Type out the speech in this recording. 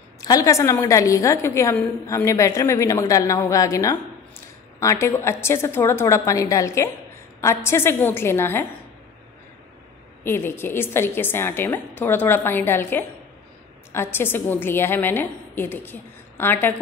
हल्का सा नमक डालिएगा क्योंकि हमने बैटर में भी नमक डालना होगा आगे ना। आटे को अच्छे से थोड़ा थोड़ा पानी डाल के अच्छे से गूंथ लेना है। ये देखिए इस तरीके से आटे में थोड़ा थोड़ा पानी डाल के अच्छे से गूंथ लिया है मैंने। ये देखिए आटा को।